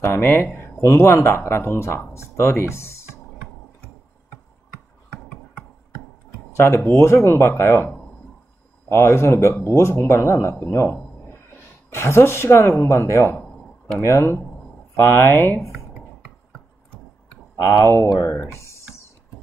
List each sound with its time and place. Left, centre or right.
0.0 s speech: left
6.5 s speech: left
10.7 s a sound: left
11.9 s speech: left
17.8 s speech: left
18.5 s typing: left